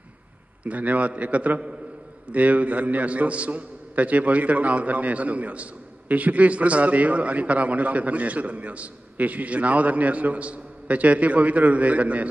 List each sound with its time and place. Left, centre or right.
0.7 s a man's voice: right